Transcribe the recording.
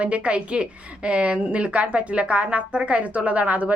അവന്റെ കൈക്ക് നിൽക്കാൻ പറ്റില്ല. കാരണം അത്ര കരുത്തുള്ളതാണ്. അതുപോലെ.